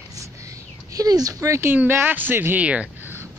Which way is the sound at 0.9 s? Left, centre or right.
Right.